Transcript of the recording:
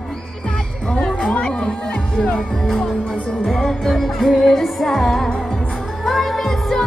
Oh, you're not the only one, so let them criticize. All right, Minnesota.